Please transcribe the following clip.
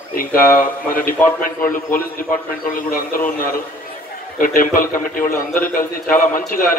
ఇంకా మన డిపార్ట్మెంట్ వాళ్ళు, పోలీస్ డిపార్ట్మెంట్ వాళ్ళు కూడా అందరూ ఉన్నారు. టెంపుల్ కమిటీ వాళ్ళు అందరూ కలిసి చాలా మంచిగా.